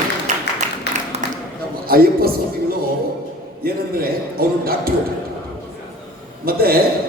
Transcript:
ನಮ್ಮ ಅಯ್ಯಪ್ಪ ಸ್ವಾಮಿಗಳು ಏನಂದ್ರೆ ಅವರು ಡಾಕ್ಟ್ರು, ಮತ್ತೆ.